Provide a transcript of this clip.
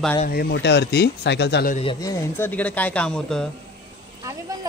हे मोठ्यावरती सायकल चालवते. यांचं तिकडे काय काम होतं? आम्ही पण.